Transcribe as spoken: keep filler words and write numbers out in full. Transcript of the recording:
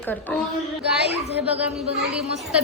करतोय. गाईज, हे बघा, मी बनवली मस्त.